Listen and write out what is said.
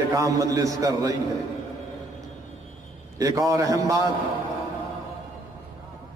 काम मजलिस कर रही है। एक और अहम बात।